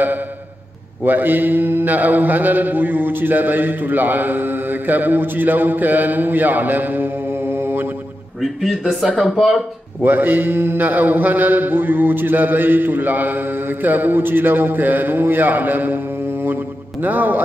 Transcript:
وإن أوهن البيوت لبيت العنكبوت لو كانوا يعلمون. Repeat the second part. وإن أوهن البيوت لبيت العنكبوت لو كانوا يعلمون. Now.